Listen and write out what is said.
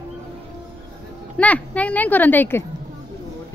ನಾ ನೇನ್ ಕೊರಂತ ಐಕ್.